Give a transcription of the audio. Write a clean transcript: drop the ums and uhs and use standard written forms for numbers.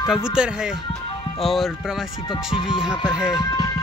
कबूतर है और प्रवासी पक्षी भी यहाँ पर है।